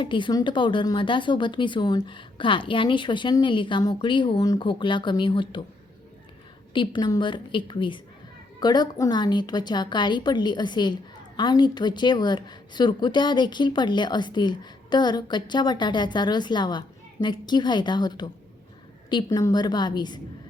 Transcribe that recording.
सुंठ powder मधासोबत मिसळून खा, याने श्वसननलिका मोकळी होऊन खोकला कमी होतो. टीप नंबर 21. कडक उन्हाने त्वचा काळी पडली असेल आणि त्वचेवर सुरकुत्या देखील पडल्या असतील तर कच्च्या बटाट्याचा रस लावा, नक्की फायदा होतो. टीप नंबर 22.